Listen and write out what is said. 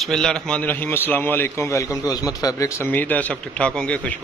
बिस्मिल्लाहिर्रहमानिर्रहीम, अस्सलाम वालेकुम, welcome to Azmat fabrics. उम्मीद है सब ठीक ठाक होंगे, खुश।